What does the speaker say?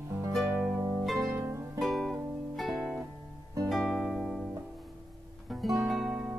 (no speech)